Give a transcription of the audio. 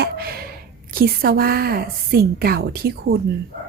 คิดซะว่าสิ่งเก่าที่คุณ